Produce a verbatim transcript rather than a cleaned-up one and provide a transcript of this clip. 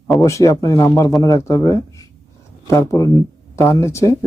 অবশ্যই আপনাকে নাম্বার বানিয়ে রাখতে হবে। তারপর তার নিচে।